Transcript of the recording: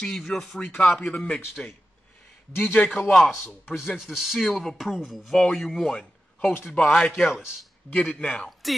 Receive your free copy of the mixtape. DJ Colossal presents the Seal of Approval, Volume 1, hosted by Ike Ellis. Get it now.